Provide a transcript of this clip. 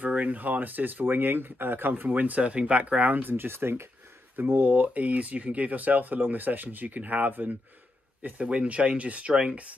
Riverin harnesses for winging, come from a windsurfing background, and just think the more ease you can give yourself, the longer sessions you can have, and if the wind changes strength,